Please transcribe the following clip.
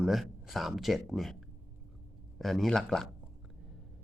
นะ37เนี่ย อันนี้หลักๆ